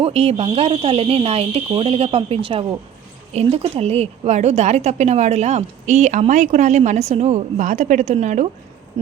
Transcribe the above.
ఈ బంగారు తల్లిని నా ఇంటి కోడలిగా పంపించావు. ఎందుకు తల్లి వాడు దారి తప్పినవాడులా ఈ అమాయకురాలి మనసును బాధ పెడుతున్నాడు?